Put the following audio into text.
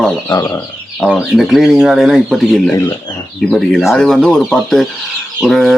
அவ்வளோ. அவ்வளோ. இந்த கிளீனிங் வேலையெல்லாம் இப்போதைக்கு இல்லை. இல்லை. இப்போதைக்கு இல்லை. அது வந்து ஒரு 10 ஒரு.